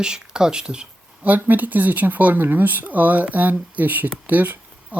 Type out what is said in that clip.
Kaçtır? Aritmetik dizi için formülümüz AN eşittir.